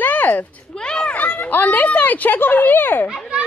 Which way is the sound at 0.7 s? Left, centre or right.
Left.